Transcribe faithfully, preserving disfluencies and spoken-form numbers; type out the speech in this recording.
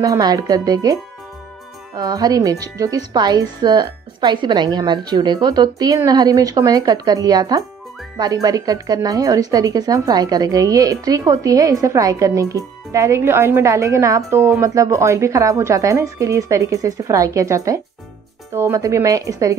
हम ऐड कर देंगे हरी मिर्च, जो कि स्पाइस स्पाइसी बनाएंगे हमारे चिवड़े को। तो तीन हरी मिर्च को मैंने कट कर लिया था, बारीक बारीक कट करना है और इस तरीके से हम फ्राई करेंगे। ये ट्रिक होती है इसे फ्राई करने की। डायरेक्टली ऑयल में डालेंगे ना आप तो मतलब ऑयल भी ख़राब हो जाता है ना, इसके लिए इस तरीके से इसे फ्राई किया जाता है। तो मतलब ये मैं इस तरीके।